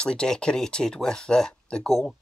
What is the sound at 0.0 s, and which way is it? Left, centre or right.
Speech, centre.